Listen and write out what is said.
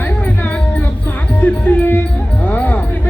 ายไปนานเกือบ 30 ปี เออ นี่ไม